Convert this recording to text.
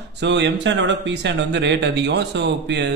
So M சாண்டோட P sand வந்து rate அதிகம். So